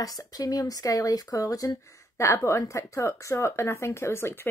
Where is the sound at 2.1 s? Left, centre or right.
Left.